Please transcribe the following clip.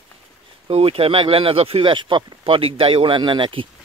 Úgyhogy meg lenne ez a füves padik, de jó lenne neki.